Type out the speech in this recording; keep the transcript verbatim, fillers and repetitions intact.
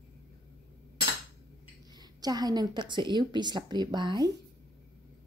ចាហើយនឹងទឹកស៊ីអ៊ីវពីរស្លាបព្រាបាយ។